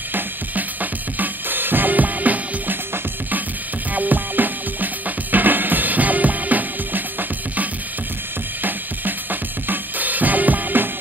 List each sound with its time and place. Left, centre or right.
0.1 s drum kit: right
3.9 s music: right
8.6 s music: right